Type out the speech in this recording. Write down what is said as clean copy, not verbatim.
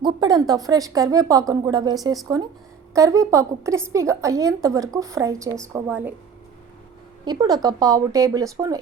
Guppedantha fresh కరివేపాకును కూడా వేసేసుకొని కరివేపాకు క్రిస్పీగా అయ్యేంత వరకు ఫ్రై చేసుకోవాలి. ఇప్పుడు ఒక పావు టేబుల్ స్పూన్.